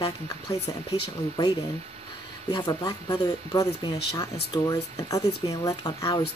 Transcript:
Back and complacent and patiently waiting. We have our black brothers being shot in stores and others being left on hours.